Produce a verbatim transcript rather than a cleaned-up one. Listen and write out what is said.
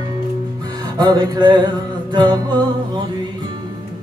Avec l'air d'avoir enduit.